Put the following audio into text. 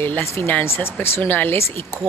Las finanzas personales y cómo